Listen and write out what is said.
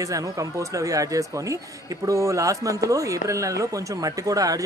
చేశాను, కంపోస్ట్లు అవి యాడ్ చేసుకొని. ఇప్పుడు లాస్ట్ మంత్లో ఏప్రిల్ నెలలో కొంచెం మట్టి కూడా యాడ్.